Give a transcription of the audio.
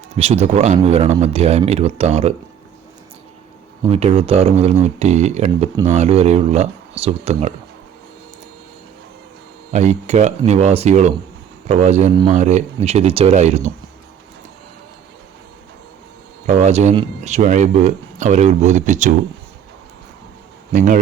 വിശുദ്ധ ഖുർആൻ വിവരണം അധ്യായം 26, 176 മുതൽ 184 വരെയുള്ള സൂക്തങ്ങൾ. ഐക്യ നിവാസികളും പ്രവാചകന്മാരെ നിഷേധിച്ചവരായിരുന്നു. പ്രവാചകൻ ശുഐബ് അവരെ ഉത്ബോധിപ്പിച്ചു, നിങ്ങൾ